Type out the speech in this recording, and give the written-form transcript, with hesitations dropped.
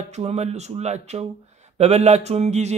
መልሱላቸው። በበላችሁም ጊዜ።